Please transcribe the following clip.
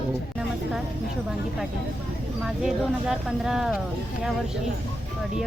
नमस्कार, मी शुभांगी पाटील. माझे 2015 या वर्षी डी.